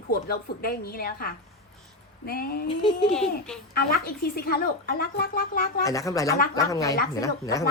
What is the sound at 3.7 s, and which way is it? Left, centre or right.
Speech, left.